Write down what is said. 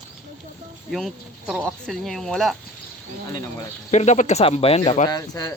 Yung through axle niya yung wala. Alin ang wala? Pero dapat kasama ba yan? Dapat? Sa